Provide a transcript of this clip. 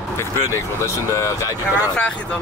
Er gebeurt niks, want dat is een rijpe banaan. Ja, waarom vraag je het dan?